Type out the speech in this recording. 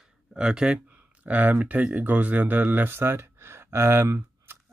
Okay, it goes on the left side.